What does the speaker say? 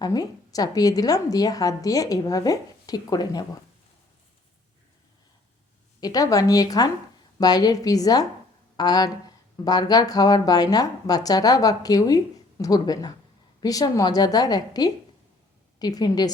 আমি চাপিয়ে দিলাম, দিয়ে হাত দিয়ে এভাবে ঠিক করে নেব। এটা বানিয়ে খান, বাইরের পিৎজা আর বার্গার খাওয়ার বায়না বাচ্চারা বা কেউই ধরবে না। ভীষণ মজাদার একটি টিফিন।